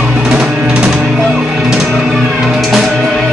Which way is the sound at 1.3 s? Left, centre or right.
Centre.